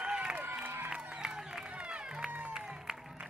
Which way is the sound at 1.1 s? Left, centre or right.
Centre.